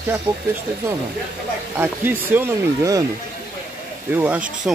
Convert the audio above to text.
Daqui a pouco o peixe está desovando. Aqui, se eu não me engano, eu acho que são